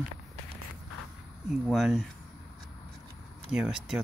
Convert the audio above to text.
Igual lleva este